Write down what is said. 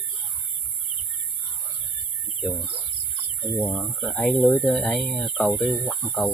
Chung ấy lưới tới ấy câu tới quăng câu.